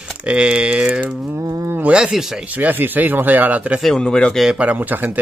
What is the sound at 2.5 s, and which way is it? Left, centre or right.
Speech, right.